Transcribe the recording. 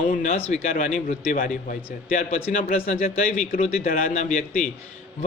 ન સ્વીકારવાની વૃત્તિવાળી હોય છે. ત્યાર પછીનો પ્રશ્ન છે, કઈ વિકૃતિ ધરાવનાર વ્યક્તિ?